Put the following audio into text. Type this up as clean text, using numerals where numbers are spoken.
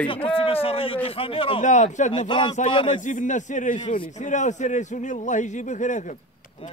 قلتي باش ريو دي خانيرو. لا مشات فرنسا يا ما تجيب لنا سير ريسوني، سير سير ريسوني الله يجيبك راكب.